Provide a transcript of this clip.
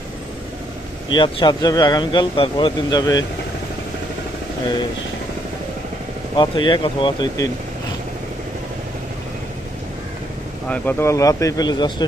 রিয়াদ 7 যাবে আগামীকাল, তারপরের দিন যাবে অথই 1 অথবা অথই 3। আর গতকাল রাতেই পেলে জাস্ট।